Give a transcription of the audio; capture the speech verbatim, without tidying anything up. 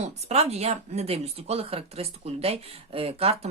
Справді я не дивлюсь ніколи характеристику людей е, картами.